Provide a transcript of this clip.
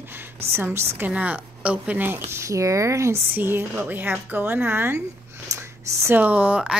So I'm just gonna open it here and see what we have going on. So I